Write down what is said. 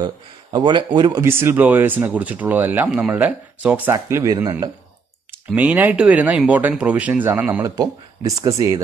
അതുപോലെ ഒരു വിസിൽ ബ്ലോവേഴ്സിനെ കുറിച്ചിട്ടുള്ളതെല്ലാം നമ്മളുടെ സോക്സ് ആക്ടിൽ വരുന്നുണ്ട്. മെയിനായിട്ട് വരുന്ന ഇമ്പോർട്ടൻറ്റ് പ്രൊവിഷൻസ് ആണ് നമ്മളിപ്പോൾ ഡിസ്കസ് ചെയ്തത്.